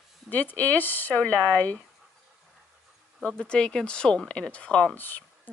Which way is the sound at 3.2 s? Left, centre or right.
Centre.